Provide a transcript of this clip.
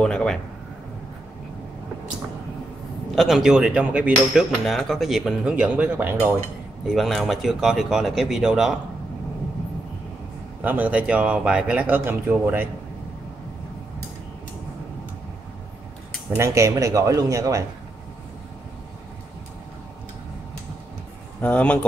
Nè các bạn. Ớt ngâm chua thì trong một cái video trước mình đã có cái dịp mình hướng dẫn với các bạn rồi, thì bạn nào mà chưa coi thì coi lại cái video đó. Đó, mình có thể cho vài cái lát ớt ngâm chua vào đây. Mình ăn kèm với lại gỏi luôn nha các bạn. Măng cụt.